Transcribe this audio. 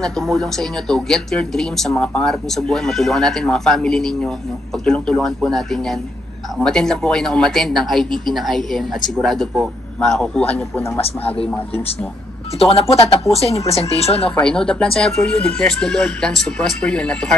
Na tumulong sa inyo to get your dreams, sa mga pangarap niyo sa buhay, matulungan natin mga family ninyo. No? Pagtulong-tulungan po natin yan. Umattend lang po kayo ng umattend ng IBP ng IM at sigurado po makukuha niyo po ng mas maaga yung mga dreams niyo. Dito ko na po tatapusin yung presentation. No? For I know the plans I have for you, declares the Lord, plans to prosper you and not to harm.